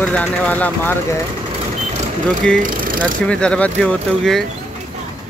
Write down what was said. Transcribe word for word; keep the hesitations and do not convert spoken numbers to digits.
जाने वाला मार्ग है जो कि लक्ष्मी दरवाजे होते हुए।